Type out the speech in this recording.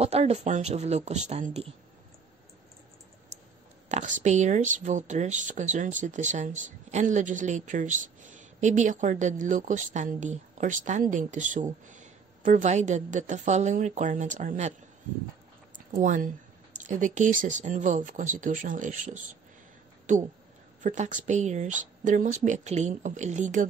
What are the forms of locus standi? Taxpayers, voters, concerned citizens, and legislatures may be accorded locus standi or standing to sue, provided that the following requirements are met. 1. If the cases involve constitutional issues. 2. For taxpayers, there must be a claim of illegal